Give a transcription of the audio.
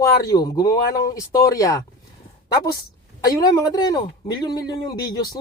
Aquarium, gumawa ng istorya. Tapos, ayun na mga dre, no? Milyon-milyon yung videos.